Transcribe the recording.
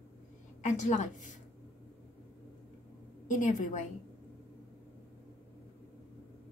and life in every way.